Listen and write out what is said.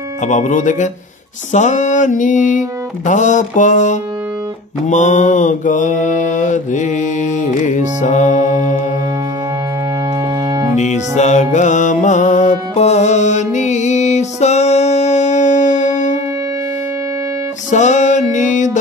अब अवरोह देखें, सा नी धा प म ग रे सा, नी सा ग म प नी सा, सा नी।